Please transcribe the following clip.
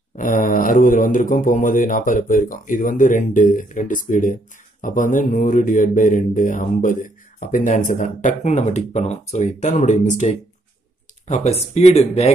60 வந்திருக்கும், போகும்போது 40 போயிருக்கும். இது வந்து ரெண்டு ஸ்பீடு. அப்போ வந்து 100 டிவைட் பை 2 50. அப்போ இந்த ஆன்சர் தான். டக்குன்னு நம்ம டிக் பண்ணுவோம். ஸோ இதுதான் நம்மளுடைய மிஸ்டேக். அப்போ ஸ்பீடு.